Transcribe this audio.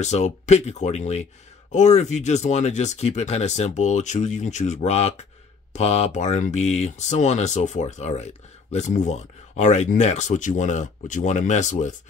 So pick accordingly. Or if you just want to just keep it kind of simple, you can choose rock, pop, R&B, so on and so forth. All right, let's move on. All right, next, what you wanna mess with.